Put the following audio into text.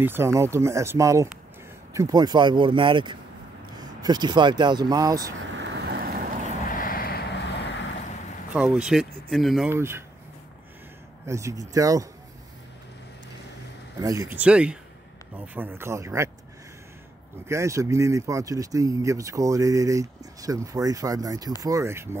Nissan Altima S model, 2.5 automatic, 55,000 miles. Car was hit in the nose, as you can tell. And as you can see, the whole front of the car is wrecked. Okay, so if you need any parts of this thing, you can give us a call at 888-748-5924.